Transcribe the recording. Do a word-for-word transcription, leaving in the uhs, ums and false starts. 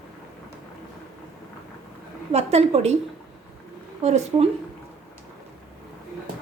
வத்தல் பொடி ஒரு ஸ்பூன்.